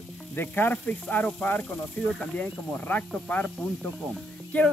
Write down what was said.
De Carfix Auto Parts, conocido también como ractopar.com. Quiero